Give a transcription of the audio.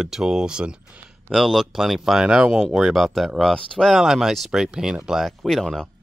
Tools, and they'll look plenty fine. I won't worry about that rust. Well, I might spray paint it black. We don't know.